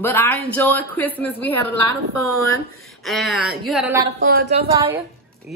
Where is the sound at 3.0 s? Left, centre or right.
Centre.